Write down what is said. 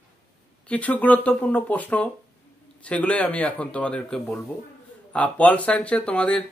কিছু গুরুত্বপূর্ণ প্রশ্ন, সেগুলোই আমি এখন তোমাদেরকে বলবো। আর পল সায়েন্সে তোমাদের